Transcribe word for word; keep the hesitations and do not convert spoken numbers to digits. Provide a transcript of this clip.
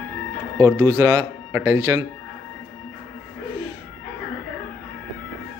और दूसरा अटेंशन।